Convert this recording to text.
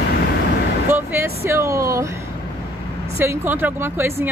Vou ver se eu encontro alguma coisinha.